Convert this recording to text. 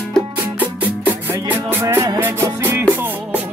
Me lleno de regocijo.